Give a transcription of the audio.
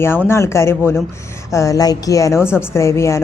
അറിയാവുന്ന ആൾക്കാർ പോലും ലൈക്ക് ചെയ്യാനോ സബ്സ്ക്രൈബ് ചെയ്യാനോ.